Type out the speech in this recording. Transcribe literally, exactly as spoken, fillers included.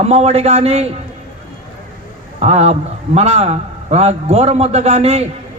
అమ్మఒడి కానీ, మన గోరుముద్ద కానీ.